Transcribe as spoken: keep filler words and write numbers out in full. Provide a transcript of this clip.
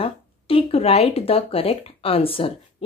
Tick right the correct answer.